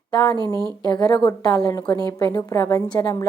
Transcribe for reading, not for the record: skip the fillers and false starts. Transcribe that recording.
దానిని ఎగరగొట్టాలనుకుని పెను ప్రభంజనంలా.